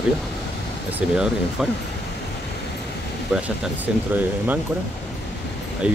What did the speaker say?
Arriba, ese mirador en el faro. Y por allá está el centro de Máncora. Ahí.